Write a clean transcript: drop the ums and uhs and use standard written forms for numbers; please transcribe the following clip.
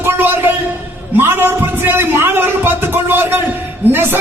கொள்வார்கள், மாணவர் பிரச்சனையை மாணவர்கள் பார்த்துக் கொள்வார்கள்.